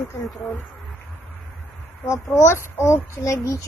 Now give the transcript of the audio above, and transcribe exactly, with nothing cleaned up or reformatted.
Контроль. Вопрос о человеческом.